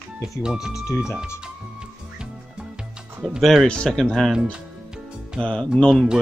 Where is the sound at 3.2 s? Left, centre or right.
Centre.